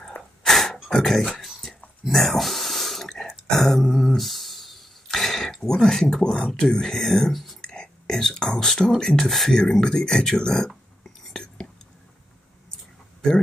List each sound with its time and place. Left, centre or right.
0.2 s sneeze: left
0.5 s a sound: centre
0.8 s speech: centre
1.4 s a sound: centre
3.1 s dog: centre
5.1 s a sound: centre
6.2 s speech: centre
7.6 s whispering: centre
8.2 s speech: centre